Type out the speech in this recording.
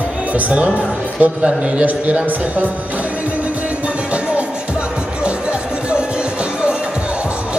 Köszönöm. 54-est kérem szépen.